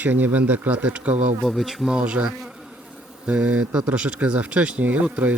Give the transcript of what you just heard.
Dzisiaj nie będę klateczkował, bo być może to troszeczkę za wcześnie. Jutro,